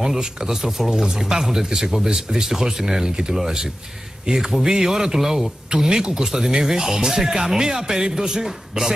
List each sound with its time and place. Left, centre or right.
0.0 s speech: centre
1.0 s speech: right
5.8 s a man's voice: right